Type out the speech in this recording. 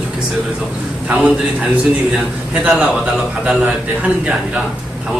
좋겠어요. 그래서 당원들이 단순히 그냥 해달라 와달라 봐달라 할 때 하는 게 아니라 당원.